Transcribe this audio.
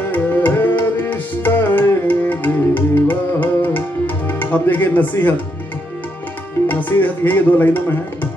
रिश्ता दीवार। अब देखिए नसीहत, नसीहत यही दो लाइनों में है।